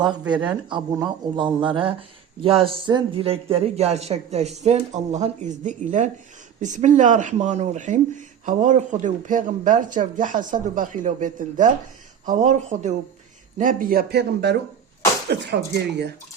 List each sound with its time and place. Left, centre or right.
0.0 s speech: centre; by 16.1 s right